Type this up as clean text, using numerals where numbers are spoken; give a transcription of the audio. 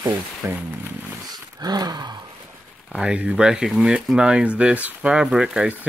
Things. I recognize this fabric, I